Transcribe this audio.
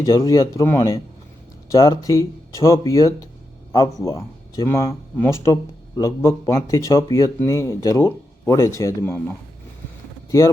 જરૂરિયાત પ્રમાણે 4થી 6 પિયત આપવા, જેમાં મોસ્ટ ઓફ લગભગ 5થી 6 પિયતની જરૂર પડે છે અજમામાં. ત્યાર.